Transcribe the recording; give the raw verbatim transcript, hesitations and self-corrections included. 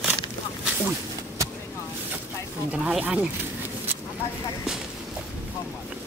អូយ កណាយអញ។